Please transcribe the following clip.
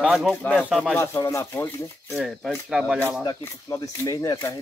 Vamos começar mais lá na ponte, né? É, pra gente trabalhar lá. Daqui pro final desse mês, né?